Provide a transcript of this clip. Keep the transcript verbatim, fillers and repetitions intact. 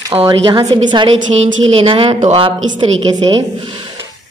और यहाँ से भी साढ़े छः इंच ही लेना है। तो आप इस तरीके से।